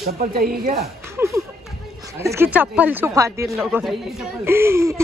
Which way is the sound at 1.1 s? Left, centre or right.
Centre.